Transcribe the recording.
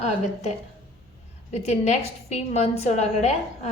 ಆಗುತ್ತೆ. Within next few months ಒಳಗಡೆ.